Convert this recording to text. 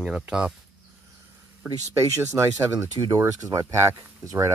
Up top. Pretty spacious, nice having the two doors because my pack is right